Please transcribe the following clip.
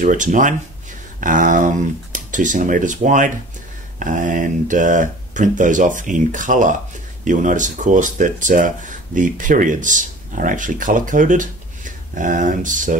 0 to 9, 2 centimeters wide, and print those off in color. You'll notice, of course, that the periods are actually color-coded. So